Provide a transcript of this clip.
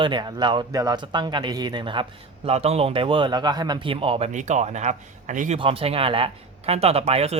เนี่ยเดี๋ยวเราจะตั้งกันอีกทีหนึ่งนะครับ เราต้องลง driver แล้วก็ให้มันพิมพ์ออกแบบนี้ก่อนนะครับ อันนี้คือพร้อมใช้งานแล้ว ขั้นตอนต่อไปก็คือ